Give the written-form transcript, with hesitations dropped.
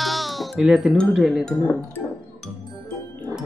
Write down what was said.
Dilihatin dulu deh, lihatin dulu.